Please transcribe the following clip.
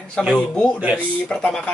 Sama ibu dari pertama.